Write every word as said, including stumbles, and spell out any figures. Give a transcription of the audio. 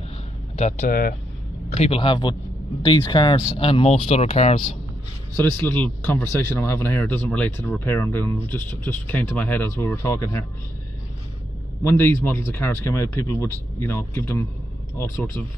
that uh, people have with these cars and most other cars. So this little conversation I'm having here doesn't relate to the repair I'm doing, it just, just came to my head as we were talking here. When these models of cars came out, people would, you know, give them all sorts of